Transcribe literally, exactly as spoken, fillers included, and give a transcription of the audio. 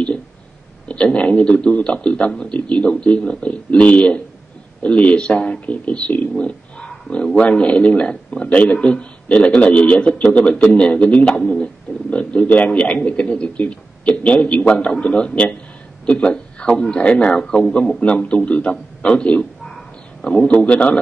Đó. Chẳng hạn như từ tu tập từ tâm thì chuyện đầu tiên là phải lìa, phải lìa xa cái cái sự mà, mà quan hệ liên lạc. Mà đây là cái đây là cái lời giải thích cho cái bài kinh này, cái tiếng động này nè. Tôi đang giảng bài kinh này thì tôi chợt nhớ cái chuyện quan trọng cho nó nha, tức là không thể nào không có một năm tu từ tâm tối thiểu, mà muốn tu cái đó là.